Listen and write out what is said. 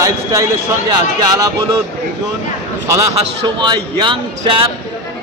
লাইফস্টাইলের সঙ্গে আজকে আলাপ হলো দুজন সদা হাস্যময় ইয়াং চ্যাপ।